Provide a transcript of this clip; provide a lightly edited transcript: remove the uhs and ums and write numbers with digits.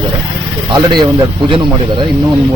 Already ಒಂದೆರಡು ಪೂಜೆನೂ ಮಾಡಿದ್ದಾರೆ. ಇನ್ನೂ ಒಂದು.